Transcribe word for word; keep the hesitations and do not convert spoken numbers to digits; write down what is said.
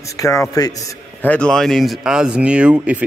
Carpets, headlinings as new if